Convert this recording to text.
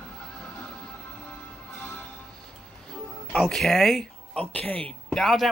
Okay, now that